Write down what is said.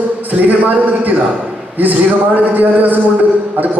സ്ലീഹന്മാരിൽ നിന്ന് കിട്ടിയതാണ്. ഈ സ്ലീഹന്മാരുടെ വിദ്യാഭ്യാസം കൊണ്ട് അത്.